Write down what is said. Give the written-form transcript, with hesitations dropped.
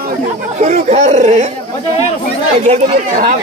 गुरु घर रे।